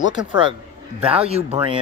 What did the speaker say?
Looking for a value brand.